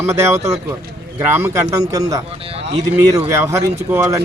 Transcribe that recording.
దేవతలకు గ్రామ కంఠం కింద ఇది మీరు వ్యవహరించుకోవాలని.